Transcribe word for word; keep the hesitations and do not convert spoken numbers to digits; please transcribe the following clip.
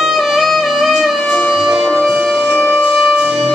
(no speech)